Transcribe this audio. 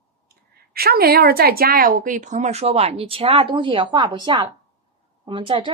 上面要是再加呀，我给朋友们说吧，你其他东西也画不下了。我们在这。